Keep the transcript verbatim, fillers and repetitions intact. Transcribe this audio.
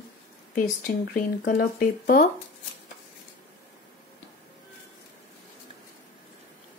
Pasting green color paper.